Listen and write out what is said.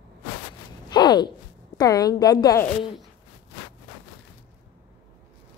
Hey, during the day.